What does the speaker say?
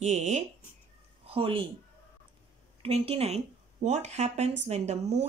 A. Holi. 29. What happens when the moon